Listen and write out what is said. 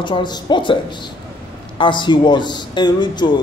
Actually spotted as he was en route to